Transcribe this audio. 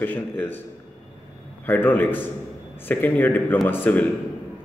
Is Hydraulics, second year diploma civil.